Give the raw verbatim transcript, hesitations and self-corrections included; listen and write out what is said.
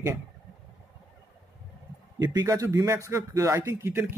है। ये Pikachu VMAX का I think कितने।